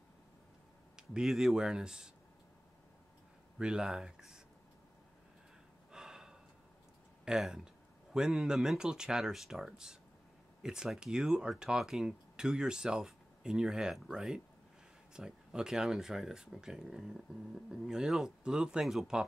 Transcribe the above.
Be the awareness. Relax. And when the mental chatter starts, it's like you are talking to yourself in your head, right? It's like, okay, I'm going to try this. Okay. Little, little things will pop.